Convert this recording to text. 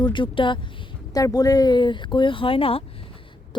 দুর্যোগটা তার বলে কয়ে হয় না। তো।